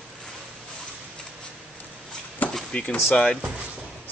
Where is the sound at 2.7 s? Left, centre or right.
Left.